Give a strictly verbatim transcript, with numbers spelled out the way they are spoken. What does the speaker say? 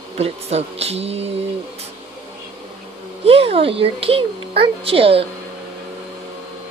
But it's so cute. Yeah, you're cute, aren't you?